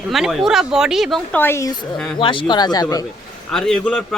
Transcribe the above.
মানে পুরো বডি এবং toy use wash করা যাবে। আর এগুলোর।